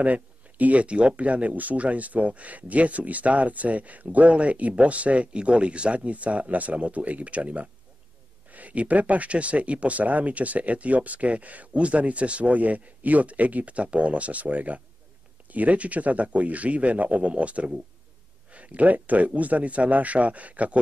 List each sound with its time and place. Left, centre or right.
0.0 s speech: right